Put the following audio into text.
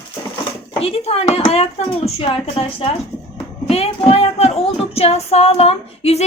7 tane ayaktan oluşuyor arkadaşlar. Ve bu ayaklar oldukça sağlam.